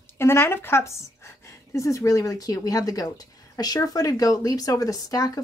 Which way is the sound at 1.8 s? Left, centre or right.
Left.